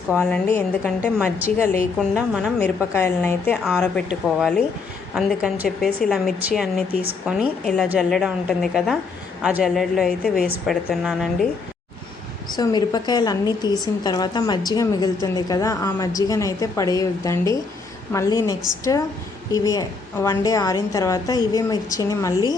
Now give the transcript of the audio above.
కోవాలండి. ఎందుకంటే మజ్జిగ లేకుండా మనం మిరపకాయలను అయితే ఆరబెట్టుకోవాలి. అందుకని చెప్పేసి ఇలా మిర్చి అన్నీ తీసుకొని ఇలా జల్లెడ ఉంటుంది కదా, ఆ జల్లెడలో అయితే వేసి పెడుతున్నానండి. సో మిరపకాయలు అన్నీ తీసిన తర్వాత మజ్జిగ మిగులుతుంది కదా, ఆ మజ్జిగనైతే పడేయొద్దండి. మళ్ళీ నెక్స్ట్ ఇవి వన్ డే ఆరిన తర్వాత ఇవే మిర్చిని మళ్ళీ.